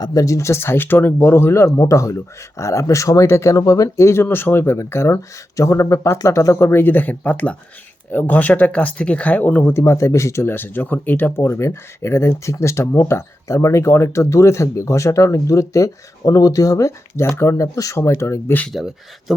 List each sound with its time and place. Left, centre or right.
0.0 s speech: left
18.8 s speech: centre